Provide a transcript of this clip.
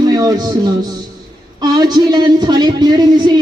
Duymuyorsunuz. Acilen taleplerimizi